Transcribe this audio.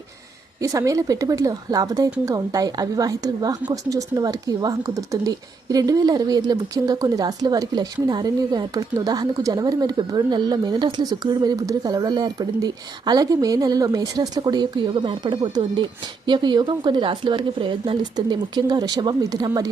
ఈ సమయంలో పెట్టుబడులు లాభదాయకంగా ఉంటాయి. అవివాహితులు వివాహం కోసం చూస్తున్న వారికి వివాహం కుదురుతుంది. ఈ 2025లో ముఖ్యంగా కొన్ని రాశుల వారికి లక్ష్మీనారాయణ యోగం ఏర్పడుతుంది. ఉదాహరణకు జనవరి మరియు ఫిబ్రవరి నెలలో మీనరాశిలో శుక్రుడు మరియు బుధుడు కలవడంలో ఏర్పడింది. అలాగే మే నెలలో మేషరాశిలో కూడా ఈ యొక్క యోగం ఏర్పడబోతుంది. ఈ యొక్క యోగం కొన్ని రాశుల వారికి ప్రయోజనాలు ఇస్తుంది. ముఖ్యంగా వృషభం, మిథునం మరియు